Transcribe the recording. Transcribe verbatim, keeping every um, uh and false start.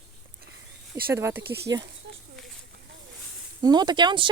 І ще два таких є. Ну, так я он ще.